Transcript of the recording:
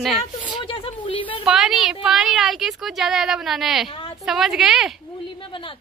है। तुम वो जैसा मूली में पानी पानी डाल के इसको ज्यादा ज्यादा बनाना है, समझ गए? मूली में बना।